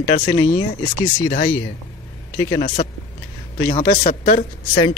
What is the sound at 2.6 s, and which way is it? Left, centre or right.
Speech, left.